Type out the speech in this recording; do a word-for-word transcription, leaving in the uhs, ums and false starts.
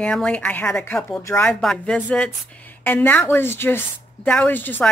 Family. I had a couple drive-by visits, and that was just, that was just like,